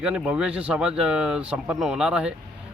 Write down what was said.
ठिकाणी भव्य अशी सभा संपन्न होणार आहे.